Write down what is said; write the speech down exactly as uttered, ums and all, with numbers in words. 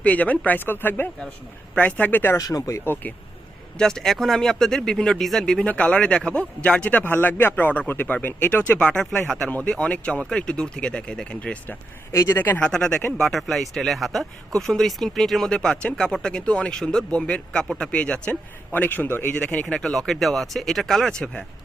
পেয়ে যাবেন। প্রাইস কত থাকবে? তেরোশো নব্বই। প্রাইস থাকবে তেরোশো নব্বই। ওকে, জাস্ট এখন আমি আপনাদের বিভিন্ন ডিজাইন, বিভিন্ন কালারে দেখাবো। যার যেটা ভালো লাগবে আপনারা অর্ডার করতে পারবেন। এটা হচ্ছে বাটারফ্লাই হাতার মধ্যে, অনেক চমৎকার। একটু দূর থেকে দেখাই, দেখেন ড্রেসটা। এই যে দেখেন হাতাটা দেখেন, বাটারফ্লাই স্টাইলের হাতা, খুব সুন্দর স্ক্রিন প্রিন্টের মধ্যে পাচ্ছেন। কাপড়টা কিন্তু অনেক সুন্দর, বোম্বের কাপড়টা পেয়ে যাচ্ছেন, অনেক সুন্দর। এই যে দেখেন, এখানে একটা লকেট দেওয়া আছে। এটা কালার আছে ভাইয়া?